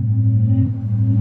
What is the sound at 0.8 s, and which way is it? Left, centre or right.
Music, centre.